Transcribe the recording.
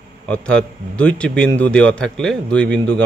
অর্থাৎ দুইটি বিন্দু দেওয়া থাকলে দুই বিন্দু।